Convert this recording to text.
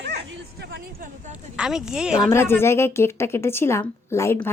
আমি গিয়ে তো আমরা যে জায়গায় কেকটা কেটেছিলাম লাইট।